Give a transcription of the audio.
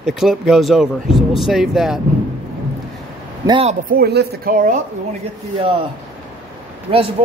The clip goes over, so we'll save that. Now, before we lift the car up, we want to get the reservoir.